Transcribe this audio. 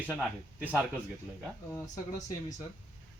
आहे ते सारखंच घेतलंय का? सगळं सेम आहे सर.